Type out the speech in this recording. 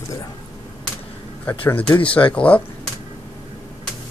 There. If I turn the duty cycle up,